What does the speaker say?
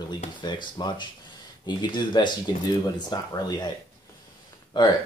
Really be fixed much. You can do the best you can do, but it's not really that. Alright.